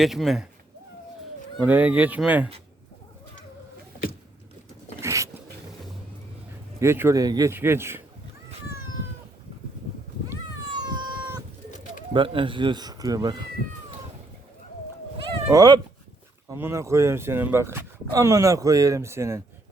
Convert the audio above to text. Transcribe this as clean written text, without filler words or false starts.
Geçme. Oraya geçme. Geç oraya, geç geç. Bak nasıl sıkıyor bak. Hop. Amına koyarım senin bak. Amına koyarım senin.